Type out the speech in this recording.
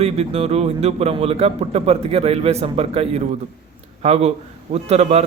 ಗೌರಿಬಿದನೂರು, ಹಿಂದೂಪುರ ಮೂಲಕ ಪುಟ್ಟಪರ್ತಿಗೆ ರೈಲ್ವೆ ಸಂಪರ್ಕ ಇರುವುದು. ಹಾಗೂ ಉತ್ತರ ಭಾರತ.